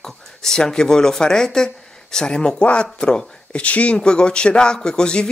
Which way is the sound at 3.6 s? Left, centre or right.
Left.